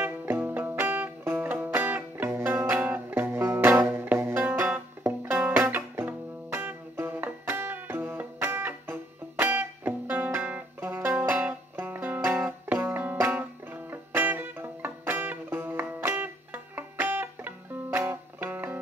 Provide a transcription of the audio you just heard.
(no speech)